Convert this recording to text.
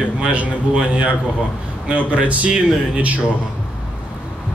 Майже не було ніякого, не операційної, нічого.